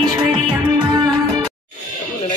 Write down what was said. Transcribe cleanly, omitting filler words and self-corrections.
ಅಮ್ಮ.